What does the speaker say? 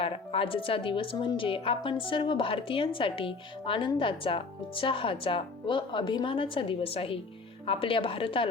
आजचा दिवस म्हणजे आपण सर्व भारतीयांसाठी आनंदाचा, उत्साहाचा व अभिमानाचा दिवस आहे. आपल्या भारताला.